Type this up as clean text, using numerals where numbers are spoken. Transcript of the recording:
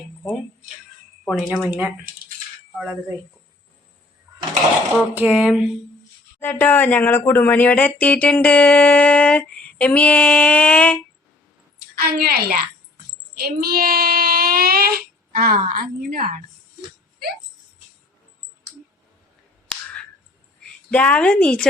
കഴിക്കും. പോണീന് മുന്നേ അവളത് കഴിക്കും. ഓക്കെ കേട്ടോ, ഞങ്ങള് കുടുമണിയോടെ എത്തിയിട്ടുണ്ട്. എമ്മിയേ. അങ്ങനെയല്ല, എമ്മിയേ. ആ, അങ്ങനെ വേണം. രാവിലെ നീച്ച.